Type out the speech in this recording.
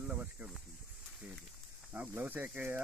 ಎಲ್ಲ ವರ್ಷ ಕೇಳಬೇಕು ಕೈಯಲ್ಲಿ. ನಾವು ಗ್ಲೌಸ್ ಯಾಕೆ?